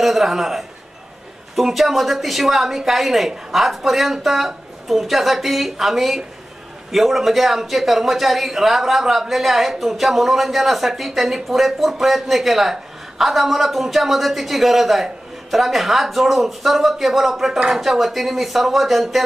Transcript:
गरज राहणार आहे. तुमच्या मदतीशिवाय आम्ही काही नाही. आजपर्यंत तुमच्यासाठी आम्ही एवढं म्हणजे आमचे कर्मचारी राब राब राबलेले आहेत. तुमच्या मनोरंजनासाठी त्यांनी पुरेपूर प्रयत्न केला आहे. आज आम्हाला तुमच्या मदतीची गरज आहे. तर आम्ही हात जोडून सर्व केबल ऑपरेटरांच्या वतीने मी सर्व जनतेला.